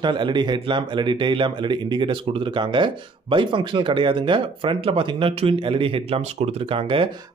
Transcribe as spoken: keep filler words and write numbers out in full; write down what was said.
L E D head lamp, L E D tail lamp, L E D indicators கொடுத்துருக்காங்க. By functional கிடையாதுங்க. ஃப்ரண்ட்டில் பார்த்தீங்கன்னா twin LED head lamps கொடுத்துருக்காங்க.